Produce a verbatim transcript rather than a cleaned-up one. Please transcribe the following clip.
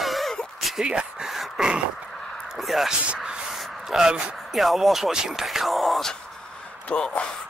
Yeah. Yes. Um, yeah, I was watching Picard, but.